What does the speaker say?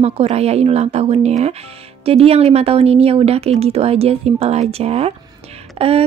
Aku rayain ulang tahunnya. Jadi yang 5 tahun ini ya udah kayak gitu aja, simpel aja.